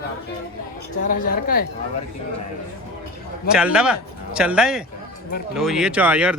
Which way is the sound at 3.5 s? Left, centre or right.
Centre.